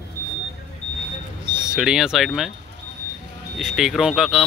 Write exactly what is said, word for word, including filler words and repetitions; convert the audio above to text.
सीढ़ियाँ साइड में, स्टिकरों का काम।